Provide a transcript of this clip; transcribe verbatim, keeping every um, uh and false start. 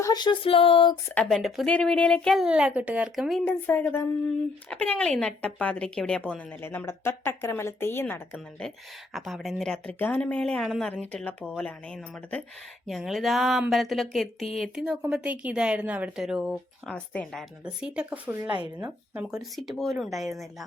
ഹർഷൂസ് vlogs. അപ്പം എന്റെ പുതിയൊരു വീഡിയോയിലേക്ക് എല്ലാ കൂട്ടുകാർക്കും വീണ്ടും സ്വാഗതം. അപ്പം ഞങ്ങൾ ഈ നട്ടപ്പാതിരയ്ക്ക് എവിടെയാണ് പോകുന്നതെന്നല്ലേ, നമ്മുടെ തൊട്ടക്കരമല തെയ്യം നടക്കുന്നുണ്ട്. അപ്പോൾ അവിടെ ഇന്ന് രാത്രി ഗാനമേളയാണെന്ന് അറിഞ്ഞിട്ടുള്ള പോലാണേ നമ്മുടേത്. ഞങ്ങളിതാ അമ്പലത്തിലൊക്കെ എത്തി എത്തി നോക്കുമ്പോഴത്തേക്ക് ഇതായിരുന്നു അവിടുത്തെ ഒരു അവസ്ഥയുണ്ടായിരുന്നത്. സീറ്റൊക്കെ ഫുള്ളായിരുന്നു, നമുക്കൊരു സീറ്റ് പോലും ഉണ്ടായിരുന്നില്ല.